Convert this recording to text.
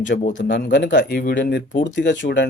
చూపించబోతున్నాను. కనుక ఈ వీడియోని మీరు పూర్తిగా చూడండి.